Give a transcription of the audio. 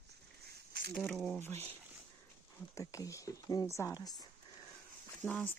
Здоровий. Отакий він зараз. У нас.